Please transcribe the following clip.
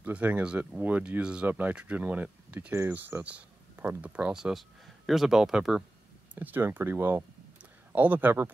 The thing is that wood uses up nitrogen when it decays. That's part of the process. Here's a bell pepper. It's doing pretty well. All the pepper